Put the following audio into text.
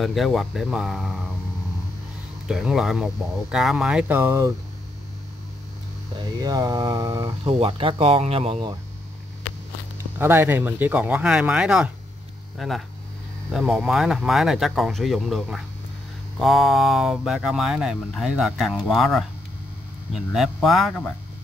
Lên kế hoạch để mà tuyển lại một bộ cá mái tơ để thu hoạch cá con nha mọi người. Ở đây thì mình chỉ còn có hai máy thôi. Đây nè, đây một máy nè, máy này chắc còn sử dụng được nè. Có ba cái máy này mình thấy là cằn quá rồi, nhìn lép quá các bạn.